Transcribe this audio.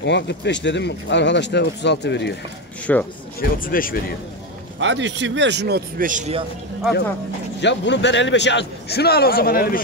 Ona 45 dedim, arkadaş da 36 veriyor. Şu. Şey 35 veriyor. Hadi Hüseyin ver şunu 35 liraya. Ya bunu ben 55'e al. Şunu al o zaman 55.